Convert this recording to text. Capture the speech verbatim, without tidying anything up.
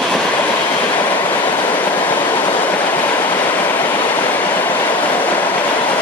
(no speech)